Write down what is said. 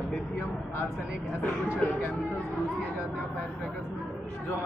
Lithium, arsenic ऐसे कुछ chemicals use किए जाते हैं फायर क्रैकर्स में, जो।